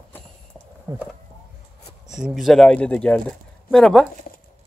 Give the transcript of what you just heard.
Sizin güzel aile de geldi. Merhaba.